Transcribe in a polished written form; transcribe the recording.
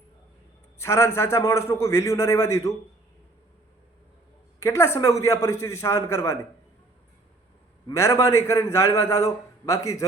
સારા ને સાચા માણસનું કોઈ વેલ્યુ ન રહેવા દીધું. કેટલા સમય સુધી આ પરિસ્થિતિ સહન કરવાની? મહેરબાની કરીને જાળવા જાજો. બાકી.